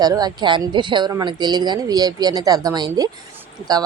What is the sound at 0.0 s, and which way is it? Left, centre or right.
Speech, centre.